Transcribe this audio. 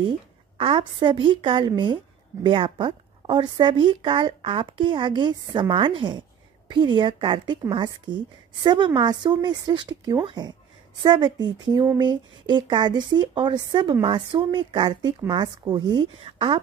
आप सभी काल में व्यापक और सभी काल आपके आगे समान है, फिर यह कार्तिक मास की सब मासों में श्रेष्ठ क्यों है? सब तिथियों में एकादशी और सब मासों में कार्तिक मास को ही आप।